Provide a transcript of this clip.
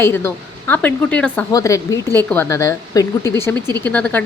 ആയിരുന്നു ആ പെൺകുട്ടിയുടെ സഹോദരൻ വീട്ടിലേക്ക് വന്നത്. പെൺകുട്ടി വിഷമിച്ചിരിക്കുന്നത് കണ്ട്.